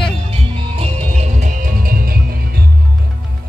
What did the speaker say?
(no speech)